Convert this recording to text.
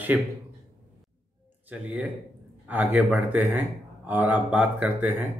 चलिए आगे बढ़ते हैं और अब बात करते हैं।